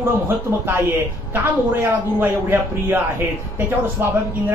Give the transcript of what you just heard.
महत्व काय आहे, का मोरयाला दुर्वा एवढ्या प्रिय आहेत, त्याच्यावर स्वाभाविक.